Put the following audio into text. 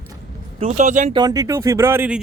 2022 February.